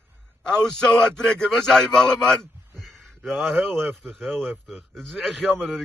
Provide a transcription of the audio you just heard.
Oude zo aantrekken, waar zijn je ballen, man? Ja, heel heftig, heel heftig. Het is echt jammer dat ik...